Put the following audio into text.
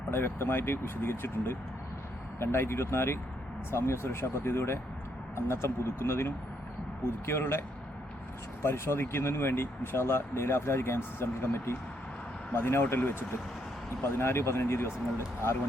വളരെ വ്യക്തമായിട്ട് വിശദീകരിച്ചിട്ടുണ്ട്. 2024 സാമൂഹ്യ സുരക്ഷാ പദ്ധതിയുടെ അംഗത്വം പുതുക്കുന്നതിനും പുതുക്കിയവരുടെ പരിശോധിക്കുന്നതിനും വേണ്ടി ഇൻഷാ അല്ലാഹ് Laila അഫ്രാജ് KMC central committee Medina ഹോട്ടലിൽ വെച്ചിട്ട് ഈ 14, 15 ദിവസങ്ങളിൽ 6 മണി.